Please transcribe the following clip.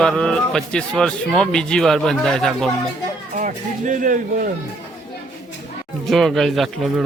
25 વર્ષમાં બીજી વાર બંધાય છે આ ગામમાં. જો ગાઈઝ, આટલો.